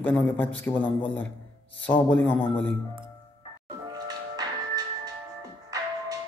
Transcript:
Kanalga podpiska bo'lamiz bolalar. Sog' bo'ling, omon bo'ling.